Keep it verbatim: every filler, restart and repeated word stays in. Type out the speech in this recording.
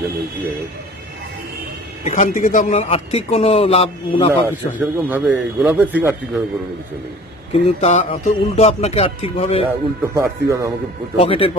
হয়েছি, যাই হোক। এখান থেকে তো আপনার আর্থিক কোনো লাভ মুনাফা কিছু হয় না। সেরকম ভাবে গোলাপের থেকে আর্থিকভাবে কোনো কিছু নেই। কিন্তু তা তো উল্টো আপনাকে আর্থিকভাবে হ্যাঁ, উল্টো আর্থিকভাবে আমাকে পকেটের।